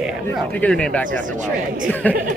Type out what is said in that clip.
You get your name back after a while.